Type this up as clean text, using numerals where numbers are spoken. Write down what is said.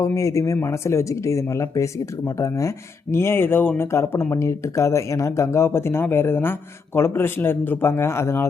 எதுவுமே மனசில் வச்சுக்கிட்டு இது மாதிரிலாம் பேசிக்கிட்டு இருக்க மாட்டாங்க. நீ ஏன் ஏதோ ஒன்று கற்பனை பண்ணிகிட்டு இருக்காத. ஏன்னா கங்காவை பார்த்தீங்கன்னா வேறு எதனா கொலப்ரேஷனில் இருந்திருப்பாங்க, அதனால.